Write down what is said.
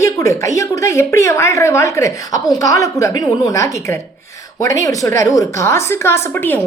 கொடு, கையை கொடுத்தா எப்படி என் வாழ்க்கிற, அப்போ உன் காலை கொடு அப்படின்னு ஒன்று ஒன்றா கேட்குறாரு. உடனே இவர் சொல்றாரு, ஒரு காசுக்கு ஆசைப்பட்டு என்